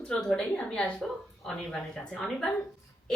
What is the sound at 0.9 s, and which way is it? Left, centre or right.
Speech, centre.